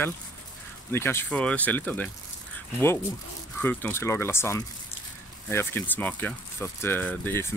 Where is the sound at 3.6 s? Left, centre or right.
Centre.